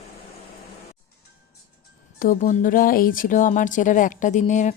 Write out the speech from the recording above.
তো বন্ধুরা, এই ছিল আমার ছেলের একটা দিনের।